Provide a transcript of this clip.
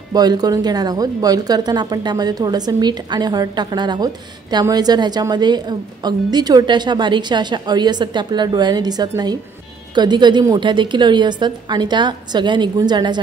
Boil करून घेणार आहोत. बॉईल करताना आपण त्यामध्ये थोडंसं मीठ आणि हळद टाकणार आहोत. त्यामुळे जर ह्याच्यामध्ये अगदी छोट्याशा बारीकशा अशा अळी असतात त्या आपल्याला डोळ्याने दिसत नाही. कधी कधी मोठ्या देखील अळी असतात आणि त्या सगळ्या निघून जाण्यासाठी.